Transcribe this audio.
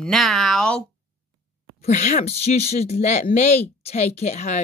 Now. Perhaps you should let me take it home.